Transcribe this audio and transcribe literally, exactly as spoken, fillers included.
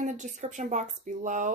In the description box below.